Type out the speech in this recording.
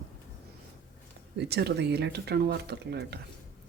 ഇത് ചെറുതീയിലിട്ടിട്ടാണ് വറുത്തിട്ടുള്ളത് കേട്ടോ.